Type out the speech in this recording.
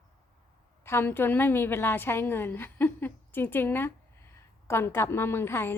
ทำจนไม่มีเวลาใช้เงิน จริงๆนะ ก่อนกลับมาเมืองไทย